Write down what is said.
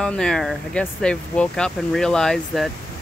Down there. I guess they've woke up and realized that